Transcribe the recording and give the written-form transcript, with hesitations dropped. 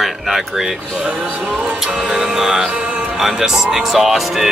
Not great, but other than that, I'm just exhausted.